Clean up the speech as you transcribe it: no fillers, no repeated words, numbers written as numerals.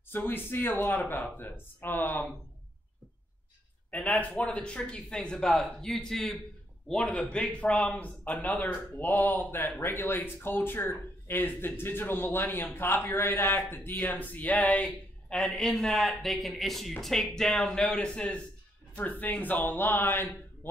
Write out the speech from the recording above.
So we see a lot about this. And that's one of the tricky things about YouTube. One of the big problems, another law that regulates culture, is the Digital Millennium Copyright Act, the DMCA. And in that, they can issue takedown notices for things online.